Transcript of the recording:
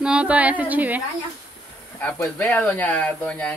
No, todavía se chive. Ah, pues vea, doña.